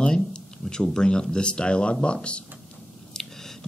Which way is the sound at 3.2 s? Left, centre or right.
Centre.